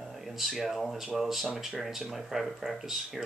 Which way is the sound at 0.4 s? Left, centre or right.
Centre.